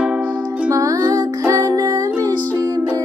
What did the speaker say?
माखन मिश्री।